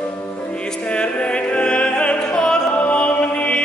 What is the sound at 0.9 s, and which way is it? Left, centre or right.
Music, left.